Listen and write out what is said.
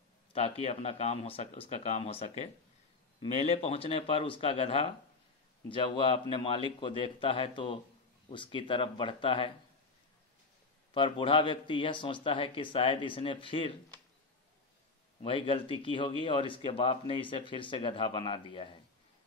ताकि अपना काम हो सके, उसका काम हो सके। मेले पहुंचने पर उसका गधा जब वह अपने मालिक को देखता है तो उसकी तरफ बढ़ता है, पर बूढ़ा व्यक्ति यह सोचता है कि शायद इसने फिर वही गलती की होगी और इसके बाप ने इसे फिर से गधा बना दिया है।